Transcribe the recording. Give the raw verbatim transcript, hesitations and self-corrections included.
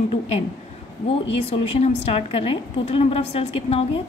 To N, वो ये solution हम स्टार्ट कर रहे हैं। Total number of sales कितना हो गया?